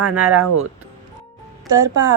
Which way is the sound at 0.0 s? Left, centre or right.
Right.